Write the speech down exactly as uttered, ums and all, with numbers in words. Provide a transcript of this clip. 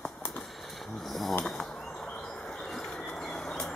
Another one.